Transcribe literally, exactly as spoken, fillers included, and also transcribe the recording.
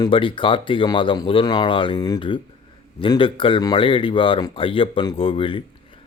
அதன்படி கார்த்திகை மாதம் முதல் நாளான இன்று திண்டுக்கல் மலையடிவாரம் ஐயப்பன் கோவிலில்.